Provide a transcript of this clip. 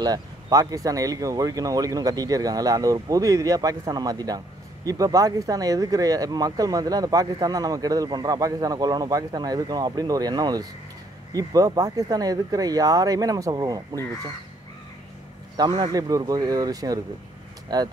பாகிஸ்தானை ஒழிக்கணும் ஒழிக்கணும் கத்திக்கிட்டே இருக்காங்கல்ல, அந்த ஒரு பொது எதிரியாக பாகிஸ்தானை மாற்றிட்டாங்க. இப்போ பாகிஸ்தானை எதிர்க்கிற மக்கள் மத்தியில் அந்த பாகிஸ்தான் தான் நம்ம கெடுதல் பண்ணுறோம், பாகிஸ்தானை கொல்லணும், பாகிஸ்தானை எதிர்க்கணும் அப்படின்ற ஒரு எண்ணம் வந்துருச்சு. இப்போ பாகிஸ்தானை எதிர்க்கிற யாரையுமே நம்ம சப்போர்ட் பண்ணணும். முடிஞ்சு போச்சா? தமிழ்நாட்டில் இப்படி ஒரு விஷயம் இருக்குது.